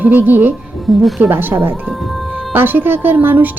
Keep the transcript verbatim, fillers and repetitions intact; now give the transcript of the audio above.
গিয়ে বুকে বাসা বাঁধে। পাশে থাকার মানুষ।